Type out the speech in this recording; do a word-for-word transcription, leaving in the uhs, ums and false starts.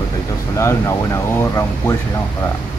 Protector solar, una buena gorra, un cuello, digamos, para